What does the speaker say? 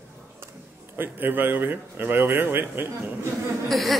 Wait, everybody over here? Everybody over here? Wait, wait. No.